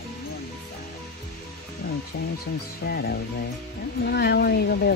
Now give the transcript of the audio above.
Gonna change some shadows there. I don't know how long you're gonna be able.